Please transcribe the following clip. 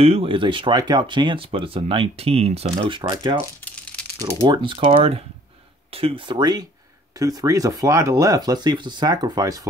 2 is a strikeout chance, but it's a 19, so no strikeout. Go to Horton's card. 2-3. 2-3 is a fly to left. Let's see if it's a sacrifice fly.